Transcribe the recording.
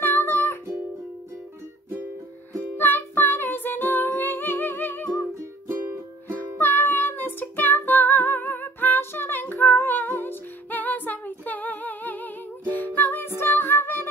Another, like fighters in a ring. We're in this together. Passion and courage is everything. And we still haven't.